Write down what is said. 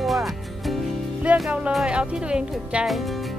เลือกเอาเลย เอาที่ตัวเองถูกใจ